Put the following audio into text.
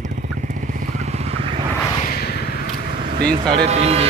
3, 3:30 ବି।